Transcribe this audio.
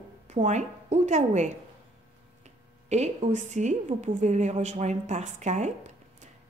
.Outaouais. Et aussi, vous pouvez les rejoindre par Skype.